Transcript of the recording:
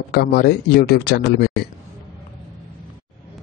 आपका हमारे YouTube channel में।